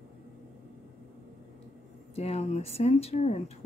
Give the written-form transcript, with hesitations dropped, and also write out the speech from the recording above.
Down the center and